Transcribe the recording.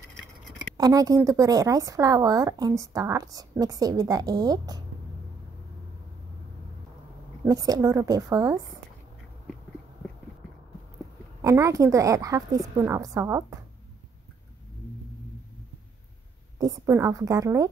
And I'm going to put it rice flour and starch. Mix it with the egg. Mix it a little bit first. And I'm going to add half teaspoon of salt, teaspoon of garlic.